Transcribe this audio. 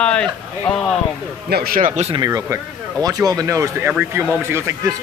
No, shut up. Listen to me real quick. I want you all to notice that every few moments he goes like this.